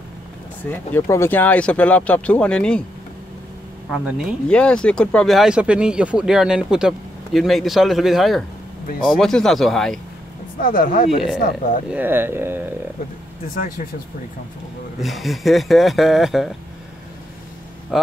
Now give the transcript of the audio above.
See? You probably can ice up your laptop too on your knee. On the knee? Yes, you could probably ice up your knee, your foot there, and then put up, you'd make this a little bit higher. Oh, but it's not so high. It's not that high, but it's not bad. Yeah. But this actually feels pretty comfortable, believe it or not.